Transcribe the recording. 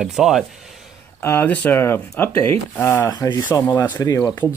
Thought. Just an update. As you saw in my last video, I pulled